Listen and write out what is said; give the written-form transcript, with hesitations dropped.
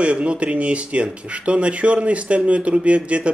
и внутренние стенки, что на черной стальной трубе где-то